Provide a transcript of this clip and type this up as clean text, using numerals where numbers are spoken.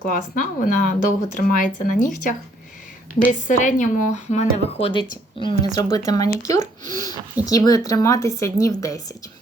Класна, вона довго тримається на нігтях. Десь в середньому в мене виходить зробити манікюр, який буде триматися днів 10.